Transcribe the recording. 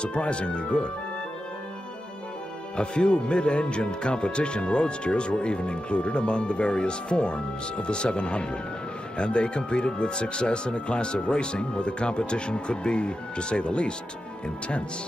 Surprisingly good. A few mid-engined competition roadsters were even included among the various forms of the 700, and they competed with success in a class of racing where the competition could be, to say the least, intense.